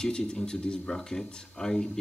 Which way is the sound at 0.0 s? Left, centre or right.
Centre.